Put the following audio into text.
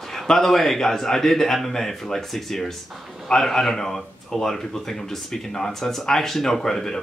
By the way, guys, I did MMA for like 6 years. I don't know if a lot of people think I'm just speaking nonsense. I actually know quite a bit.